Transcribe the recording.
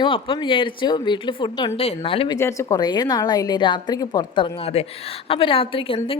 അപ്പം വിചാരിച്ചു വീട്ടിൽ ഫുഡുണ്ട്, എന്നാലും വിചാരിച്ചു കുറേ നാളായില്ലേ രാത്രിക്ക് പുറത്തിറങ്ങാതെ, അപ്പോൾ രാത്രിക്ക് എന്തെങ്കിലും.